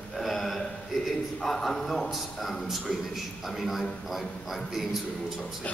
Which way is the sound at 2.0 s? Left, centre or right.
Centre.